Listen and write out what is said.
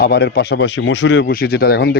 আবার এর পাশাপাশি মসুরের ভুসি, যেটা এখন।